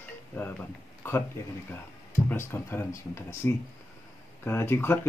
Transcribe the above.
Ban khot ïa kane ka press conference mynta ka sngi. Ka jingkhot ka